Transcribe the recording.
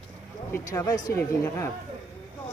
Je travaille sur les vulnérables.